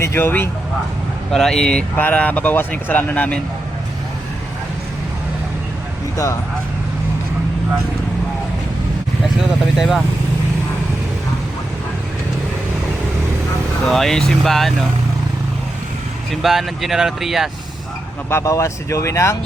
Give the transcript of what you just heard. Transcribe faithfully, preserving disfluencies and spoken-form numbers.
Ni Joey para i para mabawasan yung kasalanan namin. Dito. Let's go, tatabi tayo ba? So, ayun yung simbahan, no? Simbahan ng General Trias. Magbabawas si Joey ng